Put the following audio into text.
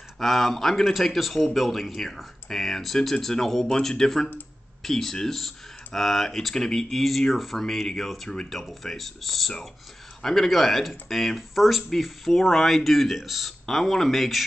I'm going to take this whole building here, and since it's in a whole bunch of different pieces, it's going to be easier for me to go through with double faces. So I'm going to go ahead, and first, before I do this, I want to make